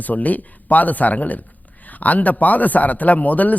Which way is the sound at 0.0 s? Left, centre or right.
Left.